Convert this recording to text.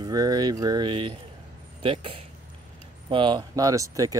Very, very thick. Well, not as thick